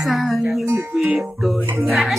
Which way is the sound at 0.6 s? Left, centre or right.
Right.